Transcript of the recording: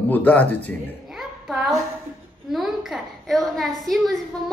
Mudar de time. Nem a pau. Nunca. Eu nasci luz e vou